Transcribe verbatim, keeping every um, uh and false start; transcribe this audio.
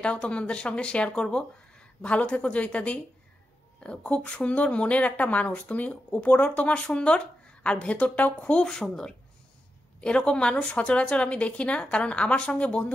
সেটাও তোমাদের সঙ্গে শেয়ার করব। ভালো থেকো জয়িতাদি, খুব সুন্দর মনের একটা মানুষ তুমি, উপরও তোমার সুন্দর আর ভেতরটাও খুব সুন্দর। এরকম মানুষ সচরাচর আমি দেখি না, কারণ আমার সঙ্গে বন্ধু।